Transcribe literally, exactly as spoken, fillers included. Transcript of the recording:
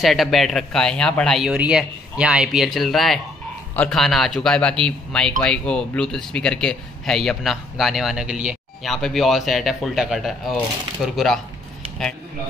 Setup बैठ रखा है, यहाँ पढ़ाई हो रही है, यहाँ I P L चल रहा है और खाना आ चुका है। बाकी माइक वाइक वो ब्लूटूथ स्पीकर के है ही अपना गाने वाने के लिए। यहाँ पे भी ऑल सेट है, फुल टकट ओ कुरकुरा।